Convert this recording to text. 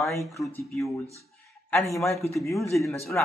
Microtubules. انهي microtubules اللي مسؤولة؟